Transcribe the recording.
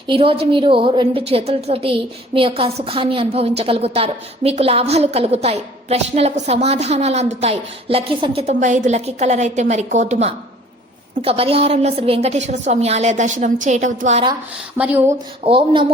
ఈరోజు మీరు రెండు చేతులతోటి మీ యొక్క సుఖాన్ని అనుభవించగలుగుతారు. మీకు లాభాలు కలుగుతాయి. ప్రశ్నలకు సమాధానాలు అందుతాయి. లక్కీ సంఖ్య 95, లక్కీ కలర్ అయితే మరి గోధుమ. ఇంకా పరిహారంలో శ్రీ వెంకటేశ్వర స్వామి ఆలయ దర్శనం చేయటం ద్వారా మరియు ఓం నమో.